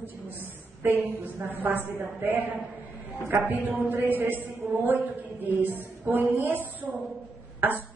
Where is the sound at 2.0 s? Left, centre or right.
Right.